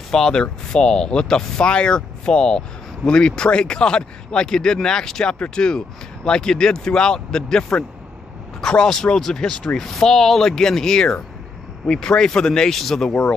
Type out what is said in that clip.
Father, fall. Let the fire fall. Will we pray, God, like you did in Acts chapter 2, like you did throughout the different crossroads of history, fall again here. We pray for the nations of the world.